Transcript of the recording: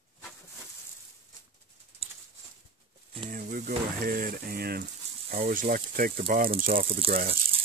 And we'll go ahead and I always like to take the bottoms off of the grass.